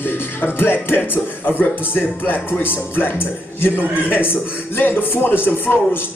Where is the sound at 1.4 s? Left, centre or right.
Left.